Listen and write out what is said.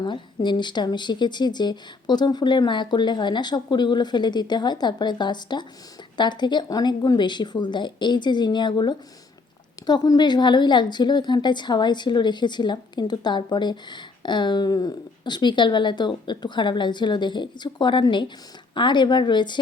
আমার জিনিসটা আমি শিখেছি যে প্রথম ফুলের মায়া করলে হয় না, সব কুড়িগুলো ফেলে দিতে হয়, তারপরে গাছটা তার থেকে অনেক গুণ বেশি ফুল দেয়। এই যে জিনিয়াগুলো তখন বেশ ভালোই লাগছিল, এখানটায় ছাওয়াই ছিল, রেখেছিলাম, কিন্তু তারপরে বিকালবেলায় তো একটু খারাপ লাগছিলো দেখে, কিছু করার নেই। আর এবার রয়েছে।